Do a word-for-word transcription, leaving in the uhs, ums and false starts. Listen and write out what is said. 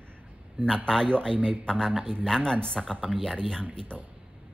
Na tayo ay may pangangailangan sa kapangyarihang ito.